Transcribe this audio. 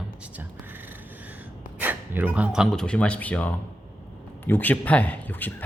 진짜. 여러분 광고 조심하십시오. 68, 68.